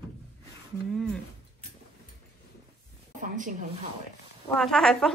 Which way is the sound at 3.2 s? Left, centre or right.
Right.